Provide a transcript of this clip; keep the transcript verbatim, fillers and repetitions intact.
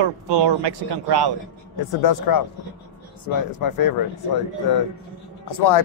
For, for Mexican crowd? It's the best crowd. It's my, it's my favorite. It's like the, that's why I